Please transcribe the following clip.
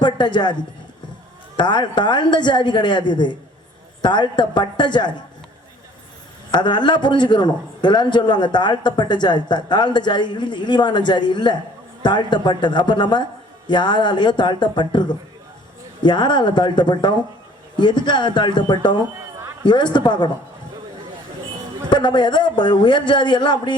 பட்ட ஜாதி, தாழ்ந்த ஜாதி கிடையாது, இது தாழ்த்தப்பட்ட ஜாதி. அதை நல்லா புரிஞ்சுக்கிறணும். எல்லாரும் சொல்லுவாங்க தாழ்த்தப்பட்ட ஜாதி, தாழ்ந்த ஜாதி, இழிவான ஜாதி இல்லை, தாழ்த்தப்பட்டது. அப்ப நம்ம யாராலேயோ தாழ்த்தப்பட்டிருக்கோம். யாரால தாழ்த்தப்பட்டோம், எதுக்காக தாழ்த்தப்பட்டோம், யோசித்து பார்க்கணும். இப்ப நம்ம ஏதோ உயர் ஜாதி எல்லாம் அப்படி.